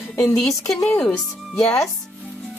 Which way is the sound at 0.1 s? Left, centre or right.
Left.